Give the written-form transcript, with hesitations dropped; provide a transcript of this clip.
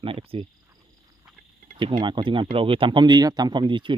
นะ FC จุดมุ่งหมายของทีมงานพวกเราคือทำความดีครับทำความดีช่วย